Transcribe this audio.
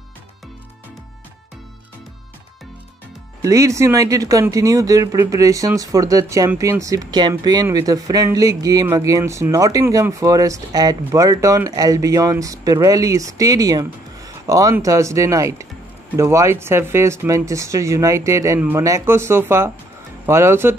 Leeds United continue their preparations for the Championship campaign with a friendly game against Nottingham Forest at Burton Albion's Pirelli Stadium on Thursday night. The Whites have faced Manchester United and Monaco so far, while also